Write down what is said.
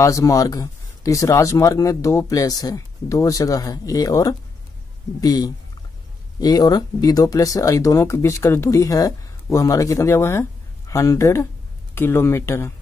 राजमार्ग। तो इस राजमार्ग में दो प्लेस है, दो जगह है, ए और बी। ए और बी दो प्लेस है और ये दोनों के बीच का जो दूरी है वो हमारा कितना दिया हुआ है, 100 किलोमीटर।